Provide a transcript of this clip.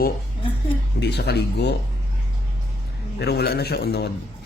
Hindi siya kaligo. Pero wala na siya unod.